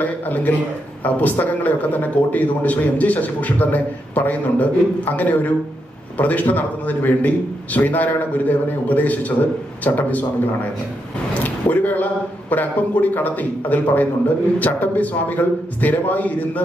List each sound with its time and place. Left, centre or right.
0.0 s a man's voice: left
11.4 s a man's voice: left